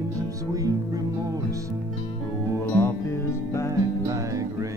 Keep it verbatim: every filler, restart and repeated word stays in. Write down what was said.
Of sweet remorse roll off his back like rain.